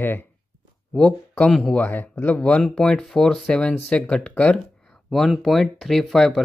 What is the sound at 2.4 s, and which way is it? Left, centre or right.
Speech, centre.